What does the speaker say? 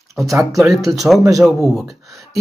وتعطلوا عليك 3 شهور ما جاوبوك.